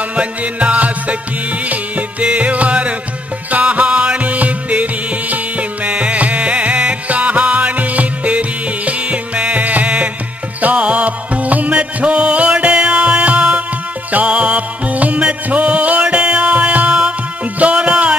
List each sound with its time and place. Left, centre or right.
0.1 s music: right